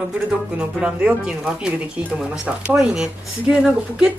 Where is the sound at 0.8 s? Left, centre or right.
Centre.